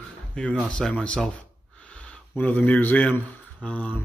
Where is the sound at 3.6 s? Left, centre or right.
Left.